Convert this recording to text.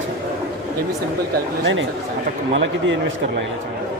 हे मी simple calculation. नाही, आता मला किती इन्व्हेस्ट करायला लागेल याच्यामध्ये?